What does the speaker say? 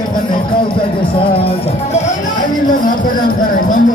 Kau jaje sasa. Ani ma abadan kana.